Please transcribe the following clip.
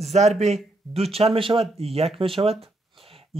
ضرب 2 چند می شود؟ 1 می شود.